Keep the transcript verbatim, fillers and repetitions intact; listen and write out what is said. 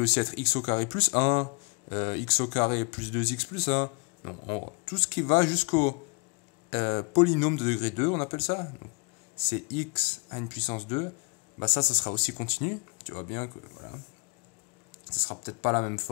Aussi être x au carré plus un, euh, x au carré plus deux x plus un. Non, on, tout ce qui va jusqu'au euh, polynôme de degré deux, on appelle ça. C'est x à une puissance deux. Bah ça, ça sera aussi continu. Tu vois bien que voilà. Ce sera peut-être pas la même forme.